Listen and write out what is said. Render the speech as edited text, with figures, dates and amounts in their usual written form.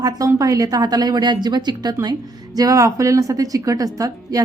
हात लावून पाहिले तर हाताला हे वडे अजिबात चिकटत नाही. जेव्हा वाफवलेले नसतात ते चिकट असतात.